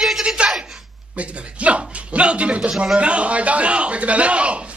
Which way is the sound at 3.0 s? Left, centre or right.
Right.